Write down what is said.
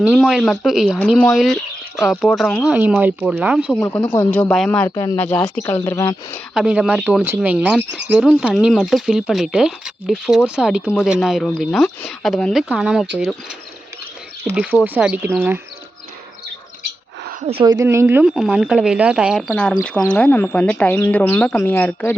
Neem oil மட்டும், neem oil போடுறவங்க neem oil போடலாம். ஸோ உங்களுக்கு வந்து கொஞ்சம் பயமாக இருக்குது, நான் ஜாஸ்தி கலந்துருவேன் அப்படின்ற மாதிரி தோணுச்சுன்னு வைங்களேன், வெறும் தண்ணி மட்டும் ஃபில் பண்ணிவிட்டு இப்படி ஃபோர்ஸாக அடிக்கும்போது என்ன ஆயிரும் அப்படின்னா அது வந்து காணாமல் போயிடும். இப்படி ஃபோர்ஸாக அடிக்கணுங்க. ஸோ இது நீங்களும் மண்கலவையில் தயார் பண்ண ஆரம்பிச்சுக்கோங்க. நமக்கு வந்து டைம் வந்து ரொம்ப கம்மியாக இருக்குது.